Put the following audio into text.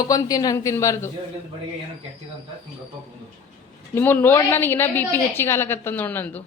ತಿನ್, ಹಂಗೆ ತಿನ್ಬಾರ್ದು. ಬಡಿಗೆ ಏನೋ ಕೆಟ್ಟಿದಂತ ಸುಮ್ ಗಪ್ಪ ಕುಂದ್ರು. ನಿಮಗೆ ನೋಡಿ ನನಗೆ ಇನ್ನ BP ಹೆಚ್ಚಿಗೆ ಆಗ್ಲಕತ್ತದ ನೋಡಿ ನಂದು.